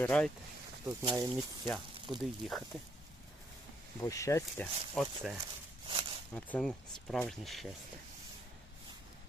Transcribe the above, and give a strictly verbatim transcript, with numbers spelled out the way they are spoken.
Вибирайте, хто знає місця, куди їхати. Бо щастя оце. Оце справжнє щастя.